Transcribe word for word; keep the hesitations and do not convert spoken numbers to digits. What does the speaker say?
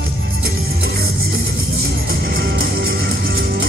(no speech)